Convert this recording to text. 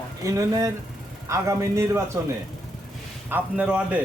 ইউনিয়নের আগামী নির্বাচনে আপনার ওয়ার্ডে।